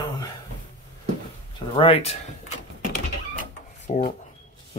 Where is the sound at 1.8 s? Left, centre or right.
Centre.